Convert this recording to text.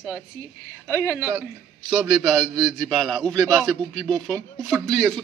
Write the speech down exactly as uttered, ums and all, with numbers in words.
Sòti. Ou jwenn non. Sa w vle pa vle di pa la? Ou vle pase pou pi bon fanm? Ou fout bliye sou.